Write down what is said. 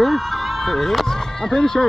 Is. Wait, it is? I'm pretty sure.